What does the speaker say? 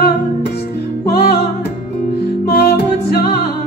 Just one more time.